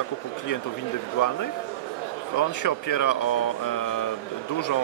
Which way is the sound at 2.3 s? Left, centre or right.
Left.